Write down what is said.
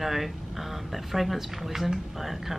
That Fragrance Poison by I can't